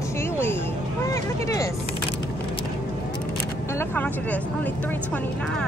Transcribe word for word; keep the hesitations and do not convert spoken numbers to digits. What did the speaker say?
Kiwi. What? Look at this. And look how much it is. Only three twenty-nine.